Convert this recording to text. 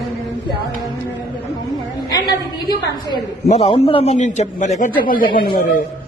And అది video పనిచేయదు. మరి అవును మేడం, మరి నేను మరి ఎక్కడ చెప్పాలి చెప్పండి మరి.